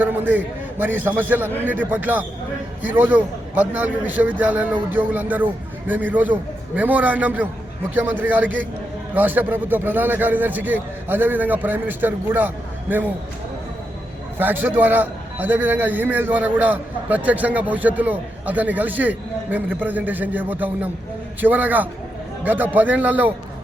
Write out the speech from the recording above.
ఉంది. మరి ఈ సమస్యలన్నిటి పట్ల ఈరోజు 14 విశ్వవిద్యాలయాల్లో ఉద్యోగులందరూ మేము ఈరోజు మెమోరాండం ముఖ్యమంత్రి గారికి, రాష్ట్ర ప్రభుత్వ ప్రధాన కార్యదర్శికి, అదేవిధంగా ప్రైమ్ మినిస్టర్ కూడా మేము ఫ్యాక్స్ ద్వారా, అదేవిధంగా ఈమెయిల్ ద్వారా కూడా ప్రత్యక్షంగా భవిష్యత్తులో అతన్ని కలిసి మేము రిప్రజెంటేషన్ చేయబోతూ ఉన్నాం. చివరగా గత 10 ఏళ్లలో